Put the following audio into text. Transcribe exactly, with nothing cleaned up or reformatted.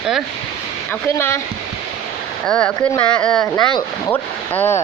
อะ เอาขึ้นมา เออ เอาขึ้นมา เออ นั่ง มุด เออ